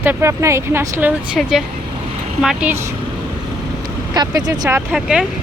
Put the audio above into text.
তারপর আপনার এখানে আসলে হচ্ছে যে মাটির কাপে যে চা থাকে।